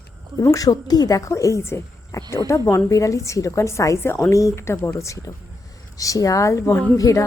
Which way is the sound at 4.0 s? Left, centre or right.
Left.